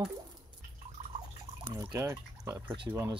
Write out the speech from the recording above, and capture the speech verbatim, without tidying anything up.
There we go, got a pretty one as